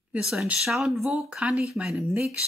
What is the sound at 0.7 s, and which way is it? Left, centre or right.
Speech, centre.